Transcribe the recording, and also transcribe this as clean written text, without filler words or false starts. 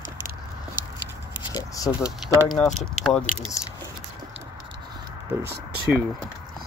Okay, so the diagnostic plug is, there's two.